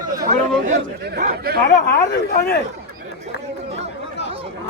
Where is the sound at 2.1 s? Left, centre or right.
Left.